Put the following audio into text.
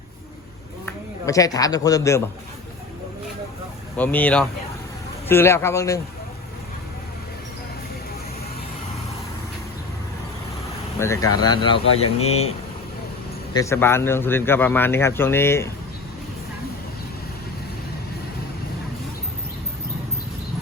ไม่ใช่ถามแต่คนเดิมๆอ่ะ บ่มีเนาะ ซื้อแล้วครับวันหนึ่ง บรรยากาศร้านเราก็อย่างนี้ เทศบาลเมืองสุรินทร์ก็ประมาณนี้ครับ ช่วงนี้